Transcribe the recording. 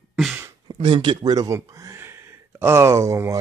Then get rid of them. Oh my.